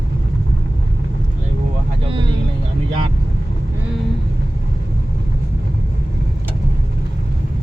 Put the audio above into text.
อะไรวัวหาเจ้าตัวนี้เลยอนุญาต